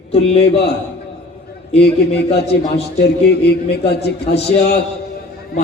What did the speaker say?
तुल्यबळ, एकमेकाची मास्टरकी, एकमेकाची खासियत.